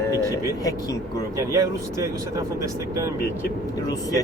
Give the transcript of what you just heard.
Ekibi. Hacking grubu. Yani ya Rusya tarafından desteklenen bir ekip. Rusya.